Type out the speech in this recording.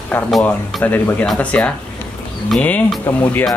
Karbon. Kita dari bagian atas ya. Ini kemudian.